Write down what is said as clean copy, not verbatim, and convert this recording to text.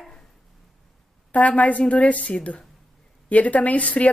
tá mais endurecido. E ele também esfria.